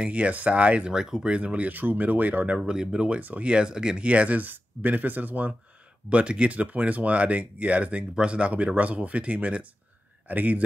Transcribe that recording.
He has size, and Ray Cooper isn't really a true middleweight or never really a middleweight. So he has, again, he has his benefits in this one. But to get to the point of this one, I just think Brunson's not going to be able to wrestle for 15 minutes. I think he's